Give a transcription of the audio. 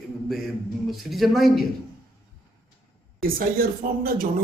Citizen নয় ইন্ডিয়ার? SIR form না।